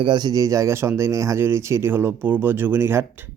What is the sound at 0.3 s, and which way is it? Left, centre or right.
Speech, right.